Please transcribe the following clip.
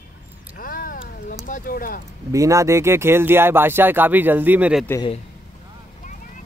हाँ, लंबा चौड़ा। बिना देखे खेल दिया है। बादशाह काफी जल्दी में रहते हैं।